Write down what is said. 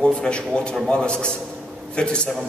All freshwater mollusks, 37.